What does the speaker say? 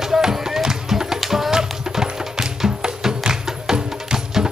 Don't need it. You can clap.